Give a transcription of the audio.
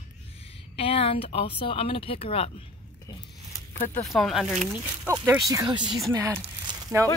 And also, I'm gonna pick her up. Okay. Put the phone underneath. Oh, there she goes. She's mad. No,